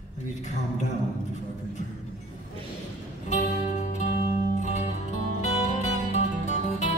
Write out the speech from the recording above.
I need to calm down before I can play.